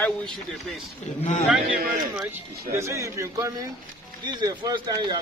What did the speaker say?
I wish you the best. Thank you very much. They say you've been coming. This is the first time you are.